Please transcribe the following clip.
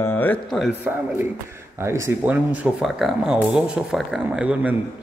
Esto, el family. Ahí si pones un sofá cama o dos sofá cama, ahí duermen.